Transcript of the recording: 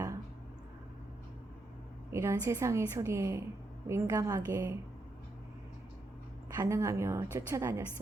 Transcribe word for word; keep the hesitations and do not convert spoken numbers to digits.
이런 세상의 소리에 민감하게 반응하며 쫓아다녔습니다.